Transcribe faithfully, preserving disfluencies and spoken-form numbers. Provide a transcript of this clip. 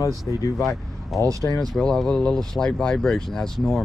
They do vi- all stainless will have a little slight vibration. That's normal.